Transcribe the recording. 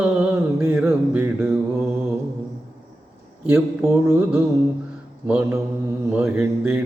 நிரம்பிடுவோம். எப்பொழுதும் மனம் மகிழ்ந்திடுவோம்.